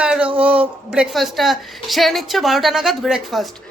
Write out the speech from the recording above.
আর ও ব্রেকফাস্টটা সেরে নিচ্ছে, 12টা নাগাদ ব্রেকফাস্ট।